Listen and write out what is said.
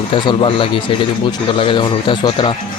হুরুতায় চলবার লাগি, সাইডে বহুত সুন্দর লাগে যখন হুরুতায় চলতরা।